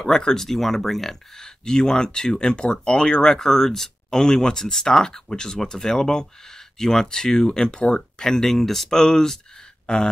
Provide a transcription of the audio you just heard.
Records do you want to bring in? Do you want to import all your records, only what's in stock, which is what's available? Do you want to import pending disposed?